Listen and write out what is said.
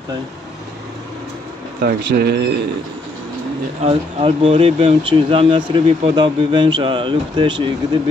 Także albo rybę, czy zamiast ryby podałby węża, lub też gdyby